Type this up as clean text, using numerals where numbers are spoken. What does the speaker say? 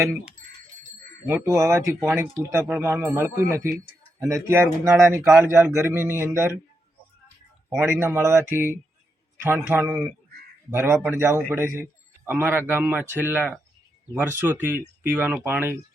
મોટું હોવાથી પાણી પૂરતા પ્રમાણમાં મળતું નથી અને અત્યારે ઉનાળાની કાળઝાળ ગરમીની અંદર પાણી ન મળવાથી ઠણ ઠણ ભરવા પણ જવું પડે છે. અમારા ગામમાં છેલ્લા વર્ષોથી પીવાનું પાણી.